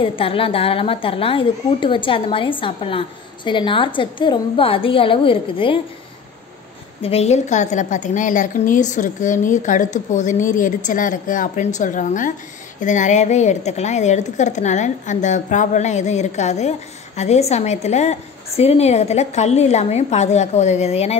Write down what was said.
இது தரலாம், தாராளமாக தரலாம். இது கூட்டு வச்சு அந்த மாதிரியும் சாப்பிட்லாம். ஸோ இதில் நார்ச்சத்து ரொம்ப அதிக அளவு இருக்குது. இந்த வெயில் காலத்தில் பார்த்திங்கன்னா எல்லாருக்கும் நீர் சுருக்கு, நீர் கடுத்து போகுது, நீர் எரிச்சலாக இருக்குது அப்படின்னு சொல்கிறவங்க இதை நிறையாவே எடுத்துக்கலாம். இதை எடுத்துக்கிறதுனால அந்த ப்ராப்ளம்லாம் எதுவும் இருக்காது. அதே சமயத்தில் சிறுநீரகத்தில் கல் இல்லாமையும் பாதுகாக்க உதவுகிறது. ஏன்னா